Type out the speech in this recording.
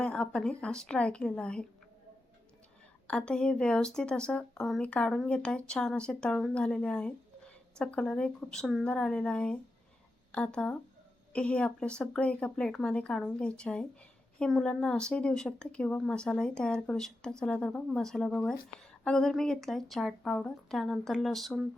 आपण हे आज ट्राय केलेलं आहे. आता हे व्यवस्थित असं मी काढून घेत आहे. छान असे तळून झालेले आहे. त्याचा कलरही खूप सुंदर आलेला आहे. आता हे आपले सगळे एका प्लेटमध्ये काढून घ्यायचे आहे. हे मुलांना असंही देऊ शकता किंवा मसालाही तयार करू शकता. चला तर मग मसाला बघूयात. अगोदर मी घेतला आहे चाट पावडर, त्यानंतर लसूण.